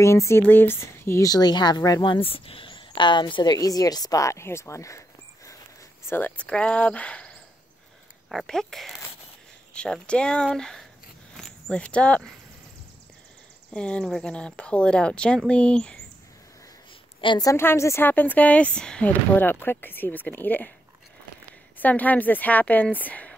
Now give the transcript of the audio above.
Green seed leaves. You usually have red ones, so they're easier to spot. Here's one. So let's grab our pick, shove down, lift up, and we're gonna pull it out gently. And sometimes this happens, guys. I had to pull it out quick because he was gonna eat it. Sometimes this happens.